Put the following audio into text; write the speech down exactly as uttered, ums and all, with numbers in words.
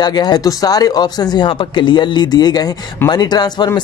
गया है। तो सारे ऑप्शन यहाँ पर क्लियरली दिए गए हैं। मनी ट्रांसफर में।